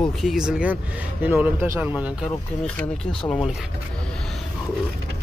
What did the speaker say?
Kiygizilgan, linoleum tashlanmagan, korobka mexanika. Assalomu alaykum.